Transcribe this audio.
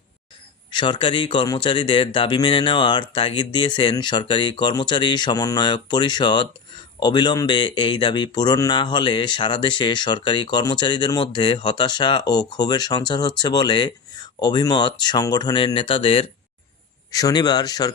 সরকারি কর্মচারীদের দাবি মেনে নেওয়ার তাগিদ দিয়েছেন সরকারি কর্মচারী সমন্বয়ক পরিষদ। অবিলম্বে এই দাবি পূরণ না হলে সারা দেশে সরকারি কর্মচারীদের মধ্যে হতাশা ও ক্ষোভের সঞ্চার হচ্ছে বলে অভিমত সংগঠনের নেতাদের। শনিবার।